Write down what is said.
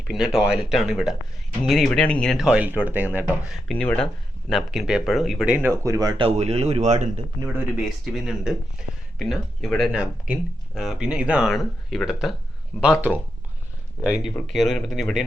പിന്നെ ടോയ്ലറ്റാണ് ഇവിടെ. ഇങ്ങനെ ഇവിടെയാണ് ഇങ്ങനെ ടോയ്ലറ്റ് കൊടുത്തേക്കുന്നത് കേട്ടോ. പിന്നെ ഇവിടെ നാപ്കിൻ പേപ്പർ, ഇവിടെയും ഒരുപാട് ടവലുകൾ ഒരുപാടുണ്ട്. പിന്നെ ഇവിടെ ഒരു വേസ്റ്റ് ബിൻ ഉണ്ട്. പിന്നെ ഇവിടെ നാപ്കിൻ. പിന്നെ ഇതാണ് ഇവിടുത്തെ ബാത്റൂം. അതിന്റെ കയറി വരുമ്പോൾ ഇവിടെ.